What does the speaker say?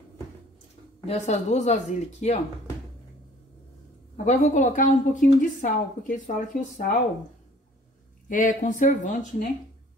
Dessas duas vasilhas aqui, ó. Agora eu vou colocar um pouquinho de sal, porque eles falam que o sal é conservante, né?